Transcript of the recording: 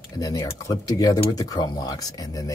And then they are clipped together with the Chromalox, and then